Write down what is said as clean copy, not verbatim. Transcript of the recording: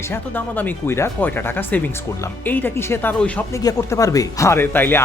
এত দামাদামি কইরা কয়টা টাকা সেভিংস করলাম, এইটা কি সে তার ওই স্বপ্নে গিয়া করতে পারবে? আরে তাইলে।